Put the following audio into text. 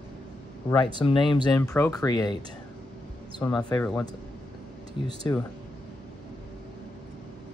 Write some names in Procreate. It's one of my favorite ones to use too.